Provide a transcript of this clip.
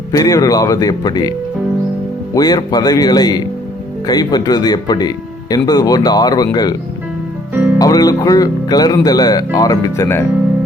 பெரியவர்களாவது எப்படி, உயர் பதவிகளை கைப்பற்றுவது எப்படி என்பது போன்ற ஆர்வங்கள் அவர்களுக்குள் கிளர்ந்தெழ ஆரம்பித்தன.